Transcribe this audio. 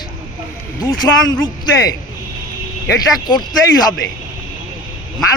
দূষণ রুখতে এটা করতেই হবে।